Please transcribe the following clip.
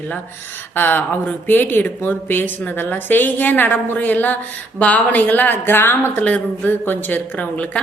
எல்லாம் அவர் பேட்டி எடுக்கும்போது பேசுனதெல்லாம் செய்கை நடைமுறையெல்லாம் பாவனைகள்லாம் கிராமத்தில் இருந்து கொஞ்சம் இருக்கிறவங்களுக்கு.